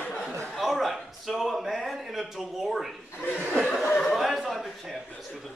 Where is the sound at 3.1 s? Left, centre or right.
Left.